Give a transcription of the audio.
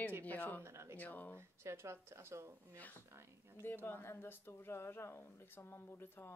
Till personerna liksom. Så jag tror att alltså, om jag, nej, jag tror inte Det är bara en enda stor röra och liksom man borde ta.